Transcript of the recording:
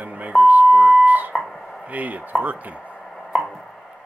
Megasquirts. Hey, it's working.